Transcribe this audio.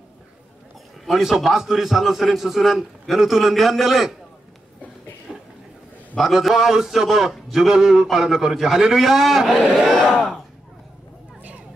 1972 salo sering susunan ganutulan dian dele. Bago ଉତ୍ସବ ଜୁବେଲ ପାଳନ କରୁଛି। ହାଲେଲୁୟା।